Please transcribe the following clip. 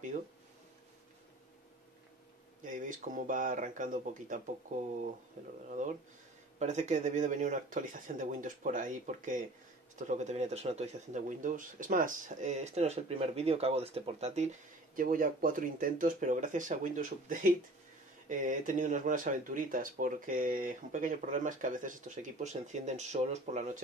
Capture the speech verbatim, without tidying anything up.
Y ahí veis cómo va arrancando poquito a poco el ordenador. Parece que debió de venir una actualización de Windows por ahí, porque esto es lo que te viene tras una actualización de Windows. Es más, eh, este no es el primer vídeo que hago de este portátil. Llevo ya cuatro intentos, pero gracias a Windows Update eh, he tenido unas buenas aventuritas, porque un pequeño problema es que a veces estos equipos se encienden solos por la noche.